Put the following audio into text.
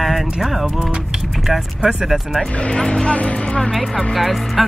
And yeah, we'll keep you guys posted as the night goes. I'm trying to do my makeup, guys.